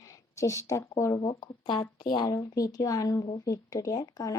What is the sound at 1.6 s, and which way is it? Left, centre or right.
Speech, left.